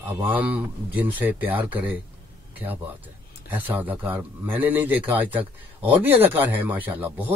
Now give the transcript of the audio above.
अवाम जिनसे प्यार करे, क्या बात है। ऐसा अदाकार मैंने नहीं देखा आज तक। और भी अदाकार हैं माशाल्लाह बहुत।